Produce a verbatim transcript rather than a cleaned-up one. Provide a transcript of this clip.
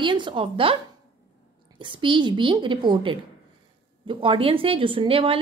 Of the speech being reported. जो audience है, जो सुनने वाले।